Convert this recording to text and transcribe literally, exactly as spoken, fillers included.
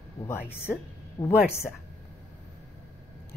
Vice versa.